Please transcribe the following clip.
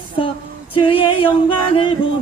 주의 영광을.